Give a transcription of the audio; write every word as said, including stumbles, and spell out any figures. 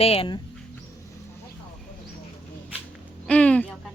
ดน อืม เดียวกัน.